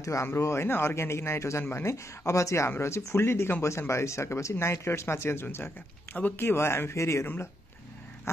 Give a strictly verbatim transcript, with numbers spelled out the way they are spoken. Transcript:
थियो हाम्रो होइन अर्ग्यानिक नाइट्रोजन भने अब चाहिँ हाम्रो चाहिँ फुल्ली डिकम्पोजिसन भइसकेपछि नाइट्रेट्समा चेन्ज हुन्छ क्या। अब के भयो हामी फेरि हेरौँ ल।